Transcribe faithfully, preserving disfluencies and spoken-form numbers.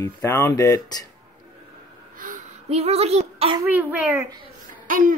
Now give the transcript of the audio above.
We found it. We were looking everywhere, and